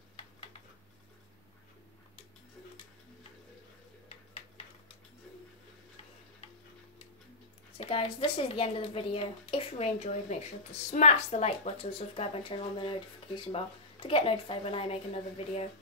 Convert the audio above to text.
So guys, this is the end of the video. If you enjoyed, make sure to smash the like button, subscribe and turn on the notification bell to get notified when I make another video.